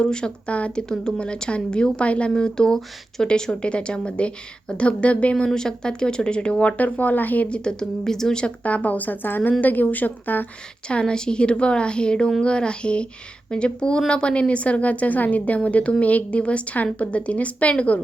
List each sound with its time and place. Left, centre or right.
0.0 s a woman's voice: centre
7.5 s speech: centre
8.6 s a woman's voice: left
10.8 s a woman's voice: centre